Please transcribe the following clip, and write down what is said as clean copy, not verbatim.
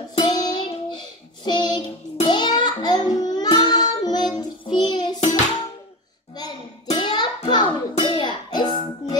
Fegt, fegt er immer mit viel Schwung. Wenn der Paul, er ist